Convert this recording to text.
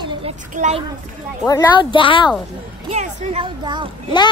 Let's climb, let's climb. We're now down. Yes, we're now down. No.